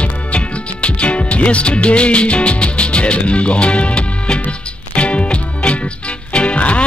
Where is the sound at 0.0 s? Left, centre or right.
Left.